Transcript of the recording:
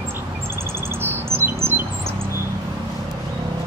(no speech)